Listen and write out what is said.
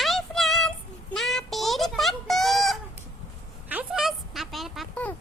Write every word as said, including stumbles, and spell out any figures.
Hi friends, నా పేరు పప్పు. హాయ్ ఫ్రెండ్స్, నా పేరు పప్పు.